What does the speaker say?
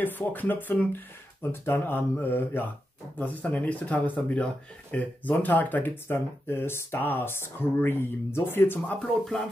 Vorknöpfen. Und dann am, ja, was ist dann der nächste Tag, ist dann wieder Sonntag, da gibt es dann Starscream. So viel zum Upload-Plan.